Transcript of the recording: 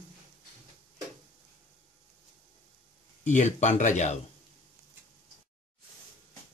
Y el pan rallado.